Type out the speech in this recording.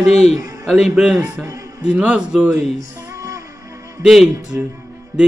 A lembrança de nós dois dentro de.